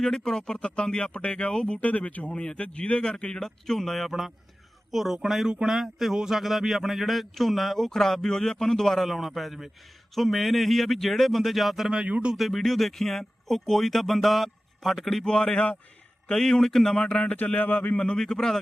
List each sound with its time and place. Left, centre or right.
0.0 s speech: centre; by 1.5 s left
1.8 s speech: left
2.2 s speech: left
3.0 s speech: left
3.4 s speech: centre
9.0 s speech: centre
15.2 s a man's voice: left
17.3 s speech: left
18.2 s speech: centre